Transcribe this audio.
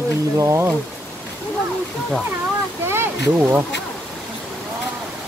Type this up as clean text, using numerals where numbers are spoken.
Lo. Đủ.